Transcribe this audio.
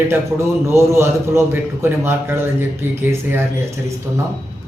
నోరు అదుపులో పెట్టుకొని మాట్లాడాలని చెప్పి కేసీఆర్ని హెచ్చరిస్తున్నాం.